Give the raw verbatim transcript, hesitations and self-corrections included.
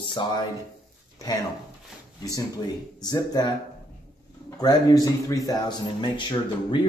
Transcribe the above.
Side panel. You simply zip that, grab your Z three thousand and make sure the rear